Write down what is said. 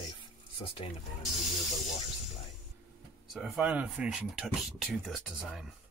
Safe, sustainable and renewable water supply. So a final finishing touch to this design.